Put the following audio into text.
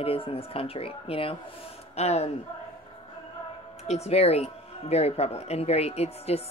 It is in this country, you know? It's very, very prevalent and very, it's just